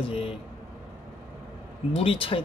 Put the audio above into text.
물이 차.